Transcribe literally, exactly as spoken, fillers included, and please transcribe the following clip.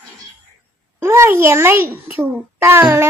พ่อเขียนไม่ถูกต้องนะ